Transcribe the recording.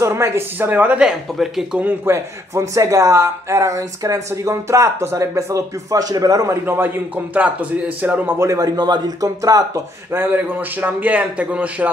Ormai che si sapeva da tempo, perché comunque Fonseca era in scadenza di contratto, sarebbe stato più facile per la Roma rinnovargli un contratto se la Roma voleva rinnovargli il contratto. L'allenatore conosce l'ambiente, conosce la